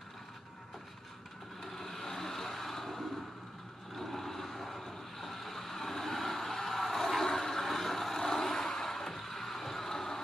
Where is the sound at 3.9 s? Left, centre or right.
Centre.